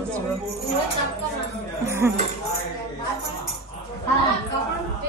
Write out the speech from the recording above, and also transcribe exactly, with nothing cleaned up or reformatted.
જુઓ.